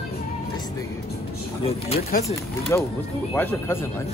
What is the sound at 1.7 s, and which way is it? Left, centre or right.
Speech, centre.